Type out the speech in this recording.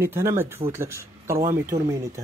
هنا ما تفوتلكش 3 tours minute.